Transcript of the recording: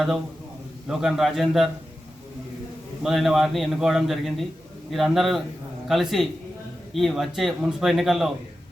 యాదవ్, లోకన్ రాజేందర్ మొదలైన వారిని ఎన్నుకోవడం జరిగింది. వీరందరూ కలిసి ఈ వచ్చే మున్సిపల్ ఎన్నికల్లో